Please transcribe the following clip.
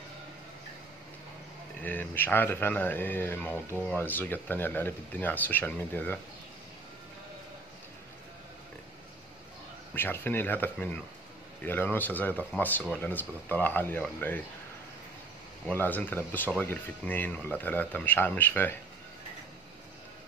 مش عارف أنا إيه موضوع الزوجة التانية اللي قلب الدنيا على السوشيال ميديا ده، مش عارفين إيه الهدف منه. يا العنوسة زايدة في مصر، ولا نسبة الطلاق عالية، ولا إيه، ولا عايزين تلبسوا الراجل في اتنين ولا تلاتة، مش فاهم.